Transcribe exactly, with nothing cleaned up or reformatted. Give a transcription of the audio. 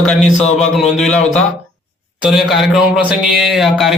सहभाग नोंदविला होता. तर या कार्यक्रमाप्रसंगी या कार्य.